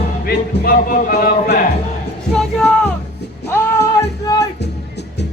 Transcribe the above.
With purple color flag. All right.